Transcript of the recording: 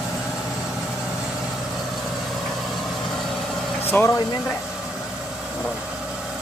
Soro' i menre. Soro'.